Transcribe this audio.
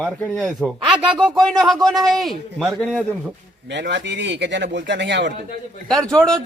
મારકણિયા છો. આ ગગો કોઈનો હગો નહીં. મારકણિયા કેમ છો? મેન વાત એ રહી કે જેને બોલતા નહીં આવડતું. તરછોડો.